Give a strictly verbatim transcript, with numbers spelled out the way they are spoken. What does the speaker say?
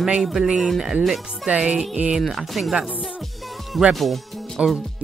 Maybelline Lipstay in, I think that's Rebel, or